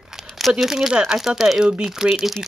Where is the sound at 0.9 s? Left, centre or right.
Right.